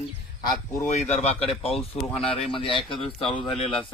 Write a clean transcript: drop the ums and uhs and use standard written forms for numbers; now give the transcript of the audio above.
आज पूर्व विदर्भाकडे पाऊस सुरू होणार आहे, म्हणजे एकादश चालू झालेला.